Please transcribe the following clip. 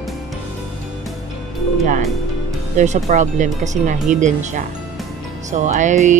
Yan. There's a problem kasi nga hidden siya. So, I